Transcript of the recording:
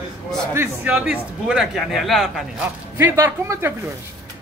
Spécialiste بوراك يعني على قانيها في داركم ما تاكلوش.